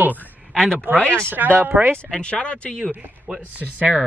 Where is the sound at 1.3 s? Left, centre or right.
Right.